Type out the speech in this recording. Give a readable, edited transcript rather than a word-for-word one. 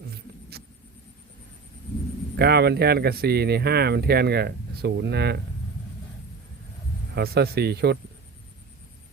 9มันแทนกับ4นี่5มันแทนกับ0นะฮะ เอาซะ4ชุด